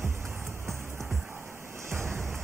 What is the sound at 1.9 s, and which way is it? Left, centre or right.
Rain, right.